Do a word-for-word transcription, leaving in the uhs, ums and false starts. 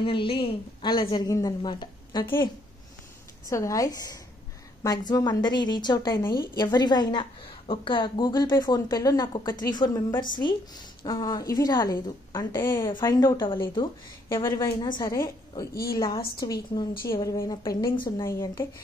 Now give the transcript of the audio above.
Finally అలా జరిగిందనమాట. Okay, so guys, maximum అందరి రీచ్ అవుట్ అయినాయి. ఎవరివైనా ఒక గూగుల్ పే, ఫోన్పేలో నాకు ఒక త్రీ ఫోర్ మెంబర్స్వి ఇవి రాలేదు, అంటే ఫైండ్ అవుట్ అవ్వలేదు. ఎవరివైనా సరే ఈ లాస్ట్ వీక్ నుంచి ఎవరివైనా పెండింగ్స్ ఉన్నాయి అంటే.